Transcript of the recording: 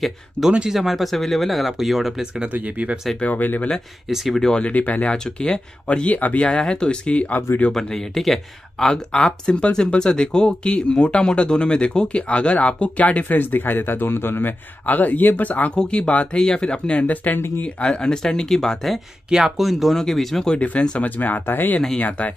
है, दोनों चीज़ें हमारे पास अवेलेबल है। अगर आपको ये ऑर्डर प्लेस करना है तो ये भी वेबसाइट पे अवेलेबल है, इसकी वीडियो ऑलरेडी पहले आ चुकी है और ये अभी आया है तो इसकी अब वीडियो बन रही है, ठीक है। आप सिंपल सिंपल सा देखो कि मोटा मोटा दोनों में देखो कि अगर आपको क्या डिफरेंस दिखाई देता है दोनों दोनों में। अगर ये बस आंखों की बात है या फिर अपने अंडरस्टैंडिंग की बात है कि आपको इन दोनों के बीच में कोई डिफरेंस समझ में आता है या नहीं आता है।